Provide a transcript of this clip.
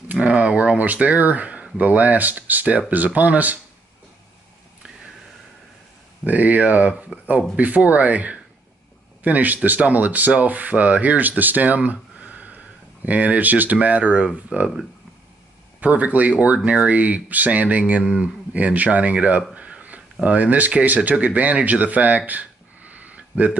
We're almost there. The last step is upon us. Before I finish the stummel itself, here's the stem, and it's just a matter of perfectly ordinary sanding and shining it up. In this case, I took advantage of the fact that